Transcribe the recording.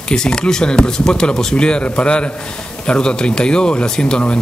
Que se incluya en el presupuesto la posibilidad de reparar la ruta 32, la 190.